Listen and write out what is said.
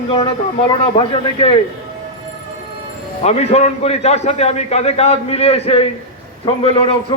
জননেতা মাওলানা ভাসানীকে আমি স্মরণ করি, যার সাথে আমি কাঁধে কাঁধ মিলিয়ে সেই সম্মেলনে অংশ।